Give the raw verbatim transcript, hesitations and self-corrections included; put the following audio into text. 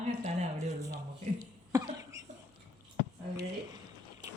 സ്ഥലം അവിടെ ഉള്ളു നമുക്ക്. Ready?